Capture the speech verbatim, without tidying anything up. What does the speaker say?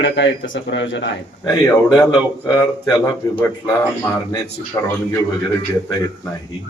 काय तसं प्रयोजन आहे? नाही, एवढ्या लवकर त्याला बिबटला मारण्याची परवानगी वगैरे देता येत नाही.